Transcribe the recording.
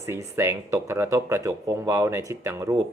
สีแสงตกกระทบกระจกโค้งเว้าในทิศดังรูป